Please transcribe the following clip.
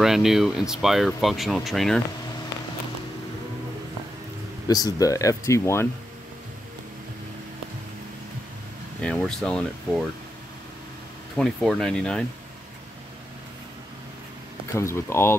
Brand new Inspire functional trainer. This is the FT1, and we're selling it for $24.99. It comes with all